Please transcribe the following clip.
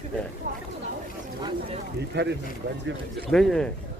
예. 이파리는 만지면 네, 예.